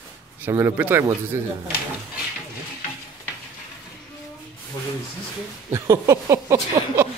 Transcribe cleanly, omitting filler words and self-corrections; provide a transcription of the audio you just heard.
J'amène au pétrole, moi, tu sais. Moi, j'avais 6, quoi.